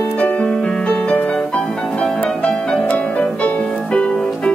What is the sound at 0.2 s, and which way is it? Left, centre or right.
Music, left.